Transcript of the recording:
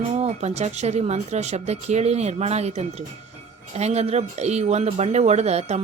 ಪಂಚಾಕ್ಷರಿ ಮಂತ್ರ ಶಬ್ದ ಕೇಳಿ ನಿರ್ಮಾಣ ಆಗೈತಂತ್ರಿ. ಹೆಂಗಂದ್ರೆ ಈ ಒಂದು ಬಂಡೆ ಒಡೆದ ತಮ್ಮ.